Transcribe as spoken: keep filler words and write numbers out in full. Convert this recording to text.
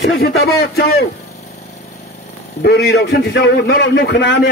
Sisi tabo chao. Buri rok sen chao norok no khna.